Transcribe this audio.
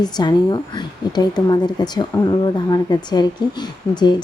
জানিও, এটাই তোমাদের কাছে অনুরোধ আমার কাছে আর কি, যে।